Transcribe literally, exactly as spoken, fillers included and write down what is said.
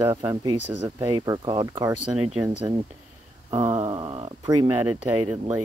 Stuff on pieces of paper called carcinogens and uh, premeditatedly.